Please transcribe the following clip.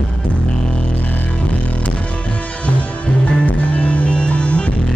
(no speech)